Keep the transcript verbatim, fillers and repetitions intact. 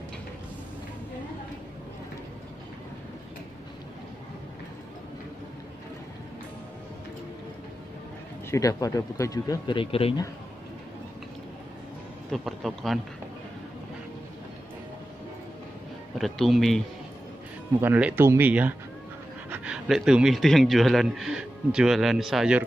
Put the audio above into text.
Sudah pada buka juga gerai-gerainya. Itu pertokoan. Ada Tumi, bukan Lek Tumi ya. Lek Tumi itu yang jualan jualan sayur.